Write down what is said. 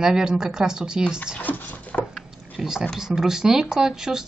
Наверное, как раз тут есть, что здесь написано, брусника,